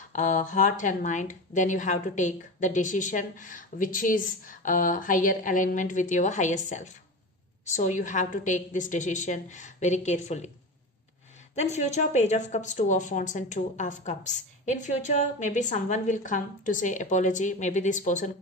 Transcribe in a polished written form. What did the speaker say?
heart and mind. Then you have to take the decision which is higher alignment with your higher self. So you have to take this decision very carefully. Then future, Page of Cups, Two of Wands and Two of Cups. In future, maybe someone will come to say apology. Maybe this person